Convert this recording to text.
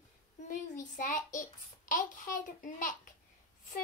Movie set. It's Egghead Mech.